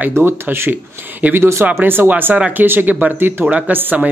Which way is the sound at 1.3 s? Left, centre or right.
Right.